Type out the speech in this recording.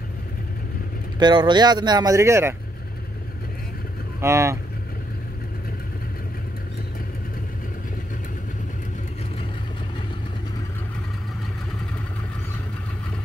Pero rodeada tenés la madriguera. Ah.